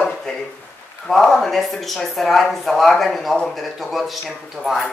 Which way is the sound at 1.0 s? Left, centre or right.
Centre.